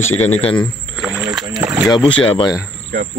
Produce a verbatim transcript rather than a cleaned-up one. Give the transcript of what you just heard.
Ikan-ikan gabus ya Pak ya? Gabus.